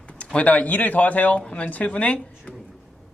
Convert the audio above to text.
거기다가 2를 더하세요 하면 7분의